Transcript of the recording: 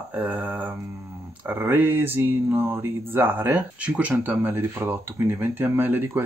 Resinorizzare 500 ml di prodotto, quindi 20 ml di questo.